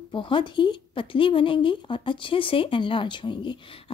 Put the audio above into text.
बहुत ही पतली बनेंगी और अच्छे से एनलार्ज होंगी।